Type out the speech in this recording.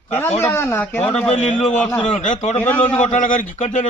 తోటపల్లి ఇల్లు పోసుకున్నదంటే తోటపల్లి ఉంది కొట్టాలి కానీ ఇక్కడ.